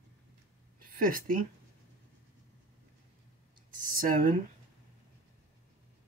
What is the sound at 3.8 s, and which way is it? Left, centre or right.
Speech, right.